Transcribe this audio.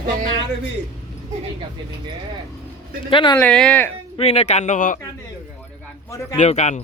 ลงนาด้วยพี่ วิ่งกับเซนหนึ่งเด้อ ก็นั่นแหละวิ่งด้วยกันเนาะ กันเอง เดียวกัน เดียวกัน